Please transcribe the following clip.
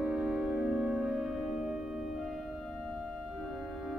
(no speech)